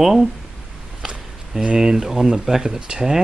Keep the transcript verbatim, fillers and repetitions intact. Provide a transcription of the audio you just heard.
And on the back of the tag,